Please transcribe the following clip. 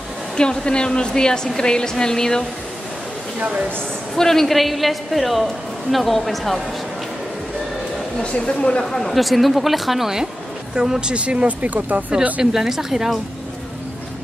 Que vamos a tener unos días increíbles en el nido. Ya ves. Fueron increíbles, pero no como pensábamos. Lo sientes muy lejano. Lo siento un poco lejano, ¿eh? Tengo muchísimos picotazos. Pero en plan exagerado.